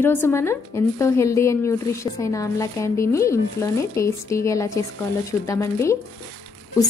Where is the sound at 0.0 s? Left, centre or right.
Centre.